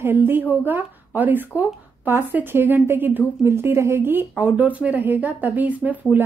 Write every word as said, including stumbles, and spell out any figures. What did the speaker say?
Healthy होगा और इसको पाँच से छह घंटे की धूप मिलती रहेगी, आउटडोर्स में रहेगा तभी इसमें फूल।